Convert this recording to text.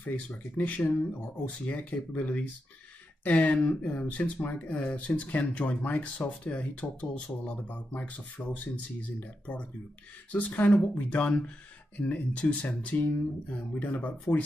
Face recognition or OCR capabilities. And since Ken joined Microsoft, he talked also a lot about Microsoft Flow since he's in that product group. So that's kind of what we've done in 2017. We've done about 40.